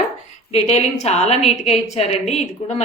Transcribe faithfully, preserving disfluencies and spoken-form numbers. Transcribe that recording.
Detailing చాలా నీట్గా ఇచ్చారండి. ఇది కూడా.